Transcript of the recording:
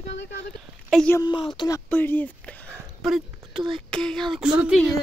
Aí a malta, olha a parede. A parede toda cagada com o sangue.